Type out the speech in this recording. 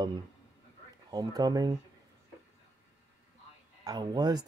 Homecoming. I was